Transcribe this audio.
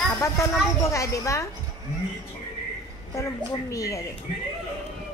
Abang tolong bubuh kat adik bang. Tolong bubuh mi kat adik.